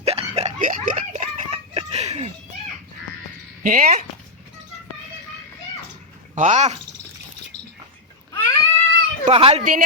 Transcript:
હે હા, તો હાલતી.